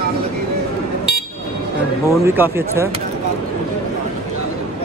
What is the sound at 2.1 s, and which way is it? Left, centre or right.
Speech, centre.